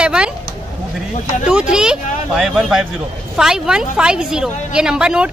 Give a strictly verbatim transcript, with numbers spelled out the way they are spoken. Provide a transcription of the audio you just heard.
Seven two three five one five zero five one five zero ये number note.